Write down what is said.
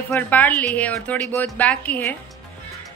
फर पाड़ ली है और थोड़ी बहुत बाकी है।